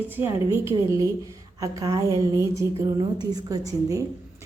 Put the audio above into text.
అడవికి వెళ్ళి ఆ కాయల్ని జిగురును తీసుకొచ్చింది.